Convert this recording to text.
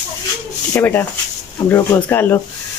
ठीक है बेटा, अब डोर क्लोज कर लो।